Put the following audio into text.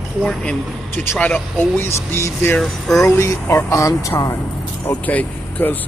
Important to try to always be there early or on time, okay? Because